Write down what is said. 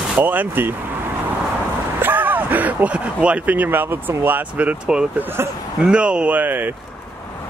All empty. Wiping your mouth with some last bit of toilet paper. No way.